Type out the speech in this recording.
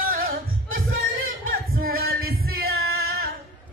Maswahili watu halisia.